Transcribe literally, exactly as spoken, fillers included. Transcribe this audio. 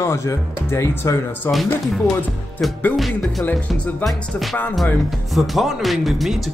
Charger Daytona. So I'm looking forward to building the collection, so thanks to Fanhome for partnering with me to